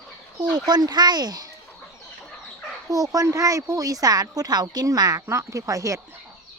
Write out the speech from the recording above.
ผู้คนไทย ผู้คนไทย ผู้อีสาน ผู้เฒ่ากินหมากเนาะที่ข่อยเฮ็ด